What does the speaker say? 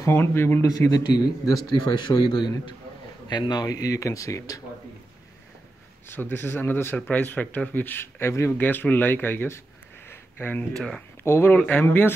Won't be able to see the TV, just if I show you the unit, and now you can see it. So this is another surprise factor which every guest will like, I guess. And overall ambience.